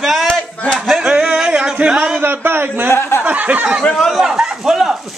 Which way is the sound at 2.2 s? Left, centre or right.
Right.